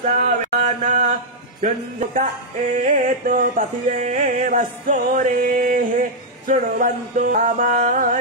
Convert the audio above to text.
एतो पथिवेव सूरेः शृण्वन्तु।